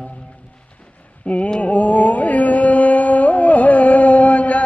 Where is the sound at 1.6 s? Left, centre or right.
Left.